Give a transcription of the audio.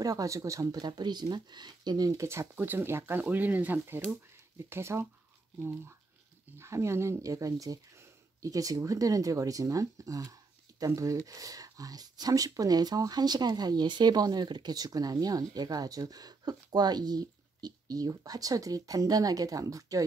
뿌려가지고 전부 다 뿌리지만 얘는 이렇게 잡고 좀 약간 올리는 상태로 이렇게 해서 하면은 얘가 이제 이게 지금 흔들흔들 거리지만 일단 물 30분에서 1시간 사이에 3번을 그렇게 주고 나면 얘가 아주 흙과 이 화초들이 단단하게 다 묶여.